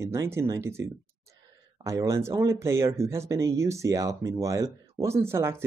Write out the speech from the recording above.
in 1992. Ireland's only player who has been in UCL, meanwhile, wasn't selected.